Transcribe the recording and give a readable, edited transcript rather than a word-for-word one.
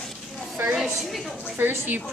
First you.